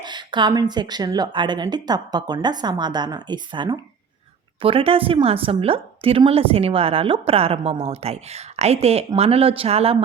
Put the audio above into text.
Comment సెక్షన్లో అడగండి, తప్పకుండా సమాధానం ఇస్తాను. పురటాసి మాసంలో తిరుమల శనివారాలు ప్రారంభమవుతాయి. అయితే మనలో చాలా